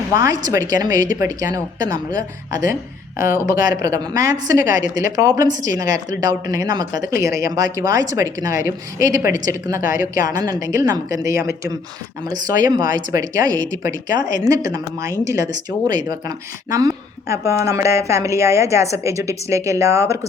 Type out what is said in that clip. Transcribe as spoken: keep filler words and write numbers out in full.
വായിച്ച് പഠിക്കാനും എഴുതി പഠിക്കാനും ഒക്കെ നമ്മൾ അത് ഉപകാരപ്രദമാണ്. മാത്സിന്റെ കാര്യത്തിൽ പ്രോബ്ലംസ് ചെയ്യുന്ന കാര്യത്തിൽ ഡൗട്ട് ഉണ്ടെങ്കിൽ നമുക്കത് ക്ലിയർ ചെയ്യാം. ബാക്കി വായിച്ച് പഠിക്കുന്ന കാര്യം എഴുതി പഠിച്ചെടുക്കുന്ന കാര്യമൊക്കെ ആണെന്നുണ്ടെങ്കിൽ നമുക്ക് എന്ത് ചെയ്യാൻ പറ്റും? നമ്മൾ സ്വയം വായിച്ച് പഠിക്കുക, എഴുതി പഠിക്കുക, എന്നിട്ട് നമ്മൾ മൈൻഡിൽ അത് സ്റ്റോർ ചെയ്ത് വെക്കണം. നമ്മൾ അപ്പോൾ നമ്മുടെ ഫാമിലിയായ ജാസബ് എജു ടിപ്സിലേക്ക് എല്ലാവർക്കും.